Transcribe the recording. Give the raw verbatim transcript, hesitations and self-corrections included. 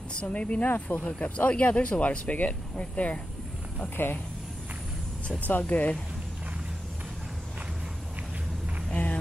So maybe not full hookups. Oh yeah, there's a water spigot right there. Okay. So it's all good. And